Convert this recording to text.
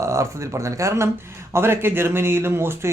അർത്ഥത്തിൽ പറഞ്ഞാൽ. കാരണം അവരൊക്കെ ജർമ്മനിയിലും